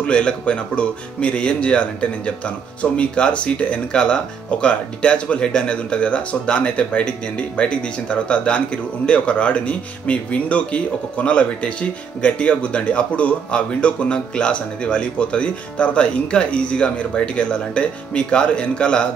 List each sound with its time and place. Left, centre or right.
0.0 s speech: left